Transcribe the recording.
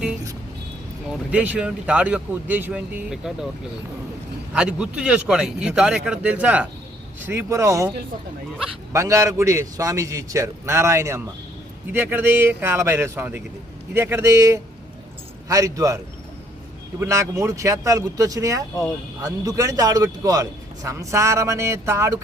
ఉద్దేశం ఏమిటి? తాడు యొక్క ఉద్దేశం ఏంటి? అది గుర్తు చేసుకోవడం. ఈ తాడు ఎక్కడ తెలుసా? శ్రీపురం బంగారు గుడి స్వామీజీ ఇచ్చారు, నారాయణ అమ్మ. ఇది ఎక్కడిది? కాలభైరవ స్వామి దగ్గరది. ఇది ఎక్కడిది? హరిద్వార్. ఇప్పుడు నాకు 3 క్షేత్రాలు గుర్తొచ్చినాయా? అందుకని తాడు కట్టుకోవాలి. సంసారం అనే తాడు.